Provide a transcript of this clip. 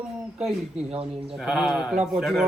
કઈ રીતની છે આની અંદર? તમે એકલા પહોંચી.